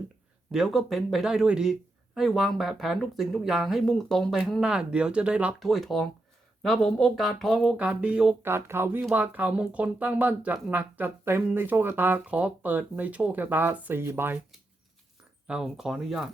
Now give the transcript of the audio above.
เดี๋ยวก็เป็นไปได้ด้วยดี ให้วางแบบแผนทุกสิ่งทุกอย่างให้มุ่งตรงไปข้างหน้า เดี๋ยวจะได้รับถ้วยทอง นะผมโอกาสทองโอกาสดีโอกาสข่าววิวาห์ข่าวมงคลตั้งบ้านจัดหนักจัดเต็มในโชคชะตาขอเปิดในโชคชะตา4ใบ นะผมขออนุญาต